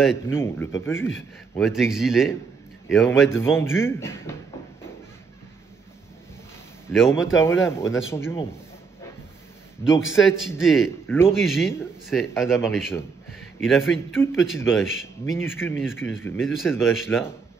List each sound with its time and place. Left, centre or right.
0.3 s speech: centre
1.6 s speech: centre
7.4 s speech: centre
9.8 s a man's voice: centre
15.8 s speech: centre